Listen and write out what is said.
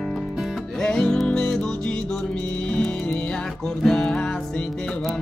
Tenho medo de dormir e acordar sem teu amor.